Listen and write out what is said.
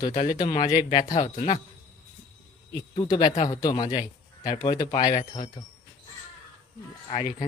তাহলে তো মাজায় ব্যথা হতো না? একটু তো ব্যথা হতো মাজায়, তারপরে তো পায়ে ব্যথা হতো। আর এখানে।